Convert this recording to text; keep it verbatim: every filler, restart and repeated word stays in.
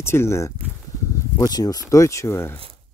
Очень устойчивая.